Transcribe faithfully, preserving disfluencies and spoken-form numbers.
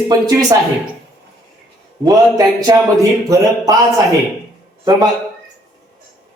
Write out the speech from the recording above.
पंचवीस आहे व त्यांच्यामधील फरक पाच आहे, तर मग.